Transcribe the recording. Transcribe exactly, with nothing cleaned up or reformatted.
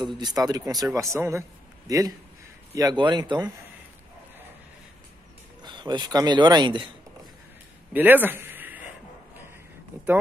Do estado de conservação, né, dele. E agora então vai ficar melhor ainda. Beleza? Então.